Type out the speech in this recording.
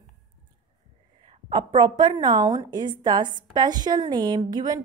A proper noun is the special name given.